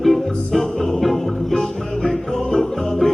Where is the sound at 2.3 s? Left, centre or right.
Centre.